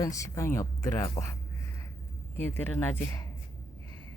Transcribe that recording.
씨방이 없더라고. 얘들은 아직.